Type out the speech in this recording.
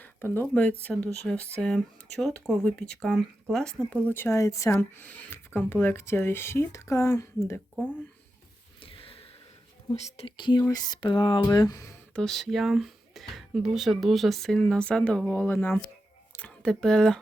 Подобається дуже все чітко, випічка класно виходить. В комплекті решітка, деко. Ось такі ось справи. Тож я дуже-дуже сильно задоволена. Тепер.